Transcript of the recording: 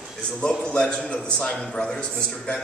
Is the local legend of the Simon Brothers, Mr. Ben.